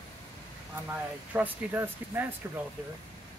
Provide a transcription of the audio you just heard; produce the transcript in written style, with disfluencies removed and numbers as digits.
On my trusty dusty Masterbuilt here.